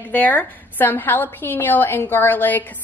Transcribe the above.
There, some jalapeno and garlic.